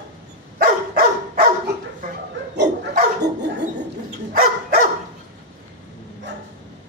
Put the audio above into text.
(no speech)